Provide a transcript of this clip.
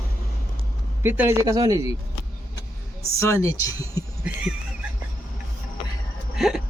पितळेची का सोन्याची? सोन्याची.